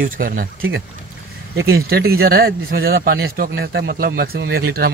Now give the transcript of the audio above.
Use करना है, ठीक है। एक इंस्टेंट गीजर है जिसमें ज़्यादा पानी स्टॉक नहीं होता है, मतलब मैक्सिमम 1 लीटर।